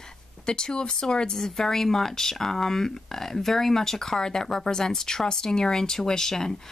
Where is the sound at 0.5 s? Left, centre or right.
Centre.